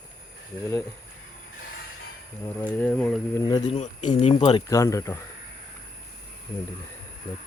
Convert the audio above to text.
ഇതിൽ നിറയെ മുളക്. പിന്നെ ഇതിന് ഇനിയും പറിക്കാണ്ട് കേട്ടോ. കണ്ടില്ലേ?